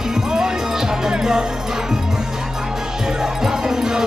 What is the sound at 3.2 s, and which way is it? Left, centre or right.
Music, centre.